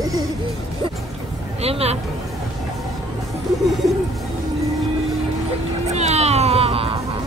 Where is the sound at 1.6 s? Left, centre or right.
Centre.